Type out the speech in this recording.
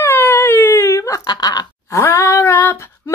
I wrap